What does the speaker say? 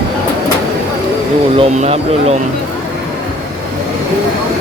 ลู่ลมนะครับลู่ลม